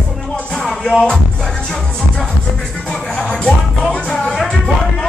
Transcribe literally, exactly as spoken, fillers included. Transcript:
For me one time, y'all. One more time. One more.